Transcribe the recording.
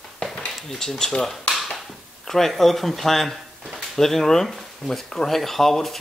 Leads into a great open plan living room with great hardwood